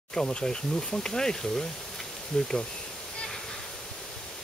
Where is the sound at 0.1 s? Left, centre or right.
Left.